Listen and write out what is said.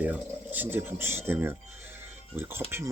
신제품 출시되면 우리 커피.